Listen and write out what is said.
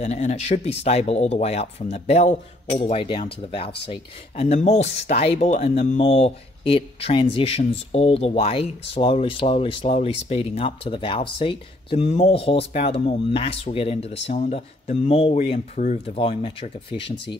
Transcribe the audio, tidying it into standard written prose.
And it should be stable all the way up from the bell all the way down to the valve seat. And the more stable and the more it transitions all the way, slowly, slowly, slowly speeding up to the valve seat, the more horsepower, the more mass will get into the cylinder, the more we improve the volumetric efficiency.